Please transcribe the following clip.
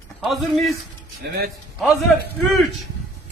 Hazır mıyız? Evet. Hazır. 3.